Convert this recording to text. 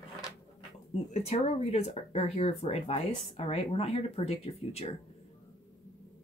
Tarot readers are here for advice, all right? We're not here to predict your future.